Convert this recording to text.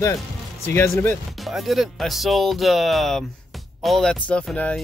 That. See you guys in a bit. I did it. I sold all that stuff, and I